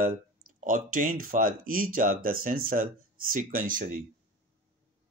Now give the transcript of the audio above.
Obtained for each of the sensor sequentially.